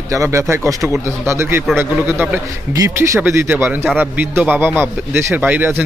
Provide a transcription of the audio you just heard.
যারা ব্যথায় কষ্ট করতেছেন তাদেরকে এই প্রোডাক্টগুলো কিন্তু আপনি গিফট হিসাবে দিতে পারেন। যারা বৃদ্ধ বাবা মা দেশের বাইরে আছেন।